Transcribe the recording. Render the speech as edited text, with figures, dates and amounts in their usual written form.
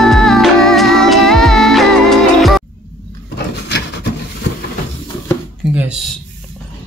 Oke guys.